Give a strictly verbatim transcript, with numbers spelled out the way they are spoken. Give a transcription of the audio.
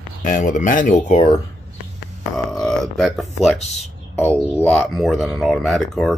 And with a manual car, uh, that deflects a lot more than an automatic car.